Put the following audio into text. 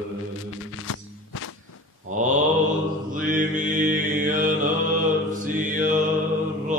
عظمي يا نفسي.